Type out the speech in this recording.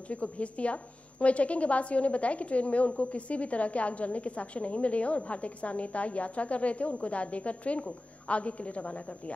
को भेज दिया। वहीं चेकिंग के बाद सीओ ने बताया कि ट्रेन में उनको किसी भी तरह के आग जलने के साक्ष्य नहीं मिले हैं और भारतीय किसान नेता यात्रा कर रहे थे, उनको हिदायत देकर ट्रेन को आगे के लिए रवाना कर दिया।